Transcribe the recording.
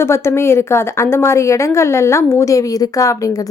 பத்தமே இருக்காது. அந்த மாதிரி இடங்கள்லாம் மூதேவி இருக்கா அப்படிங்கிறது.